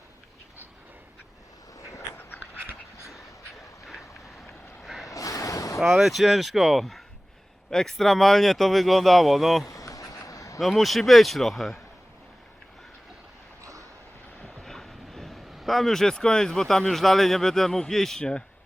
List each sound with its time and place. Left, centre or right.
4.8 s vehicle: centre
5.1 s a sound: left
5.8 s speech: centre
9.6 s a sound: left
10.6 s speech: centre
14.6 s speech: centre